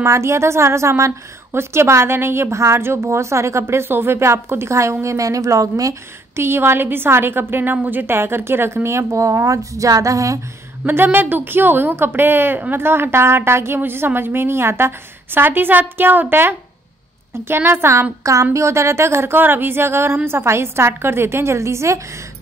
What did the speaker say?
जमा दिया था सारा सामान। उसके बाद है ना ये बाहर जो बहुत सारे कपड़े सोफे पे आपको दिखाए होंगे मैंने व्लॉग में, तो ये वाले भी सारे कपड़े ना मुझे तय करके रखने हैं, बहुत ज़्यादा हैं। मतलब मैं दुखी हो गई हूँ कपड़े मतलब हटा हटा के, मुझे समझ में नहीं आता। साथ ही साथ क्या होता है क्या ना काम भी होता रहता है घर का, और अभी से अगर हम सफाई स्टार्ट कर देते हैं जल्दी से।